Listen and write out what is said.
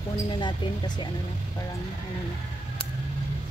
Kunin na natin kasi ano na, parang ano na.